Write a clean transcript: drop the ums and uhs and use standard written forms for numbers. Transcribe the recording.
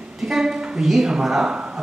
ठीक है, तो ये हमारा।